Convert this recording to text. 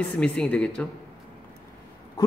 Missing이 되겠죠.